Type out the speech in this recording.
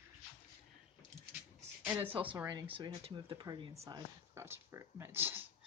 And it's also raining, so we had to move the party inside. I forgot to mention.